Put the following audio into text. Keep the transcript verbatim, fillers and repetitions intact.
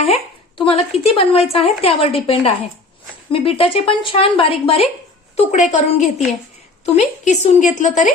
आहे. तुम्हाला किती बनवायचं आहे त्यावर डिपेंड आहे. मी बीटाचे पण छान बारीक बारीक तुकडे करून घेतेय. तुम्ही किसून घेतलं तरी.